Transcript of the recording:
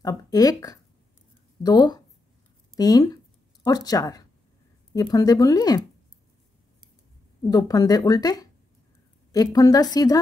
अब 1, 2, 3 और 4 ये फंदे बुन लिए, 2 फंदे उल्टे, एक फंदा सीधा।